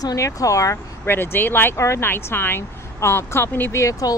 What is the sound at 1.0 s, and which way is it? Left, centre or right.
Speech, left.